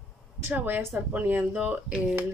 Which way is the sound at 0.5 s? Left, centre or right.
Right.